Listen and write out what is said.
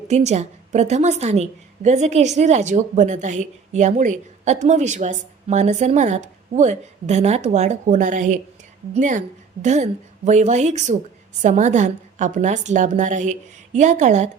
व्यक्तींच्या प्रथमस्थानी गजकेसरी राजयोग बनत आहे. यामुळे आत्मविश्वास, मानसन्मानात व धनात वाढ होणार आहे. ज्ञान, धन, वैवाहिक सुख, समाधान आपणास लाभणार आहे. या काळात.